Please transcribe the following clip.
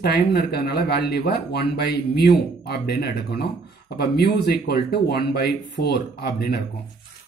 டைம்னு இருக்கிறதுனால வேல்யூவை 1 பை மியூ அப்படின்னு எடுக்கணும். அப்போ mu is equal to 1 by 4 அப்படின்னு இருக்கும்.